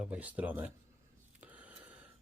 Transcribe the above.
Prawej strony.